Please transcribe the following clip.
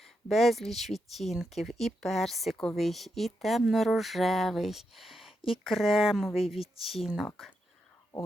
Безліч відтінків, і персиковий, і темно-рожевий, і кремовий відтінок.